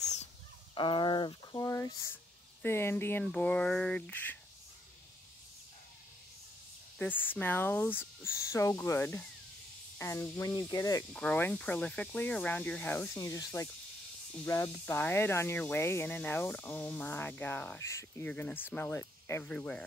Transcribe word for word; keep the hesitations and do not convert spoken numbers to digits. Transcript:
Are, of course, the Indian borage. This smells so good. And when you get it growing prolifically around your house and you just like rub by it on your way in and out, oh my gosh, you're gonna smell it everywhere.